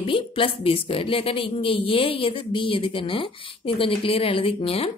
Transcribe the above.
Plus b square இல்லையா கண்ணு? இங்கே ஏ எது, பி எதுக்குன்னு இது கொஞ்சம் கிளியராக எழுதிக்கங்க.